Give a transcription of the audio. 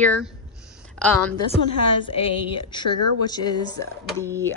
Here, this one has a trigger, which is the